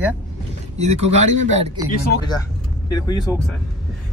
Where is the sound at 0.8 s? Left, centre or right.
Right.